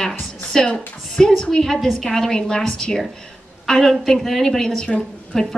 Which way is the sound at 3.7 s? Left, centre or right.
Centre.